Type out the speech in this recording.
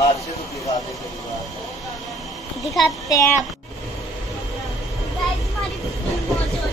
बाहर से तो दिखा दे। दिखाते हैं आप। गाइस हमारी फुल मौज हो।